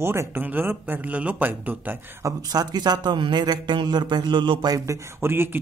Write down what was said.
वो rectangular parallelepiped होता है। अब साथ ही साथ हमने रेक्टेंगुलर पैरेललोपाइप्ड और ये।